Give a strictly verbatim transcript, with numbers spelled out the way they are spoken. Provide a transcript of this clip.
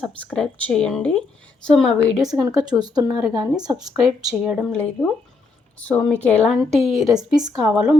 Subscribe చేయండి. So మా videos కనుక చూస్తున్నారు కానీ సబ్స్క్రైబ్ చేయడం లేదు. సో మీకు ఎలాంటి రెసిపీస్ కావాలో.